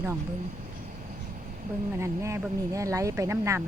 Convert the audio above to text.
น้องเบิ่ง เบิ่งอันนั้นแน่เบิ่งนี่แน่ไหลไปน้ำน้ำ